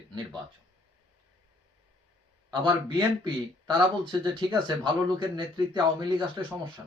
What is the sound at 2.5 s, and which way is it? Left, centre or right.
Speech, centre.